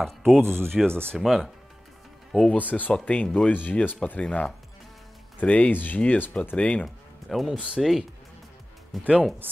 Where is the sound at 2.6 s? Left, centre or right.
Left.